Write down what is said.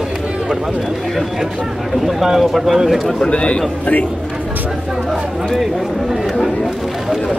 पंडित जी।